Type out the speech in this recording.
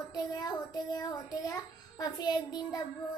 होते गया, होते गया, होते गया। और फिर एक दिन जब।